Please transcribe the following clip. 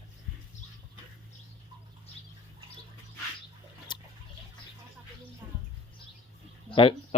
ไป